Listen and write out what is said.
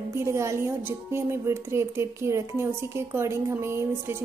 भी लगा ली है और जितनी हमें विड्थ रेब टेप की रखनी है उसी के अकॉर्डिंग हमें स्टिचिंग।